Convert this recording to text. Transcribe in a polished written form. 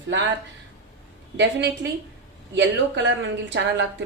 Flower. Definitely yellow colour ನನಗೆ ಇಲ್ಲಿ channel ಆಗ್ತಿರೋ.